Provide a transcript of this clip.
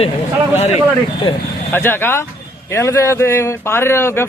আচ্ছা কা, এখানে পাহাড়ের ব্যবসা।